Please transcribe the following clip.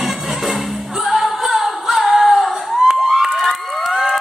Whoa, whoa, whoa.